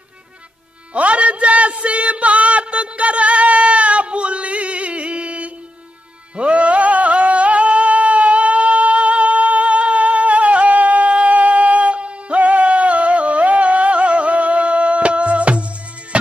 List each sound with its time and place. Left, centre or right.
0.9 s music: right